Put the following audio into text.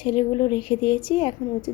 ছেলেগুলো রেখে দিয়েছি। এখন হচ্ছে।